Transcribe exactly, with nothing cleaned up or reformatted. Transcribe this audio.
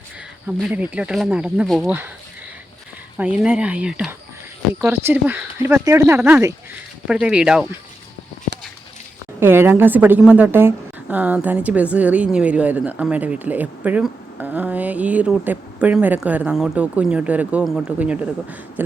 അമ്മയുടെ വീട്ടിലോട്ടുള്ള നടന്ന് പോവുക. വൈകുന്നേരമായി കേട്ടോ. ഈ കുറച്ചൊരു പ- ഒരു പത്തേയോട് നടന്നാൽ മതി, ഇപ്പോഴത്തെ വീടാവും. ഏഴാം ക്ലാസ്സിൽ പഠിക്കുമ്പം തൊട്ടേ തനിച്ച് ബസ് കയറി ഇങ്ങ് വരുമായിരുന്നു അമ്മയുടെ വീട്ടിൽ. എപ്പോഴും ഈ റൂട്ട് എപ്പോഴും വരക്കമായിരുന്നു. അങ്ങോട്ട് പോക്കും ഇങ്ങോട്ട് വരക്കും, അങ്ങോട്ട് പോക്കും ഇങ്ങോട്ട് വരക്കും.